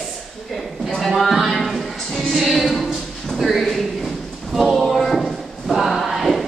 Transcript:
Okay. And then 1, 2, 3, 4, 5.